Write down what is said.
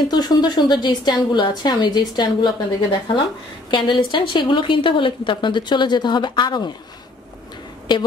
কিন্তু সুন্দর সুন্দর যে স্ট্যান্ডগুলো আছে, আমি যে স্ট্যান্ডগুলো আপনাদেরকে দেখালাম ক্যান্ডেল স্ট্যান্ড, সেগুলো কিনতে হলে কিন্তু আপনাদের চলে যেতে হবে আড়ংয়ে। এবং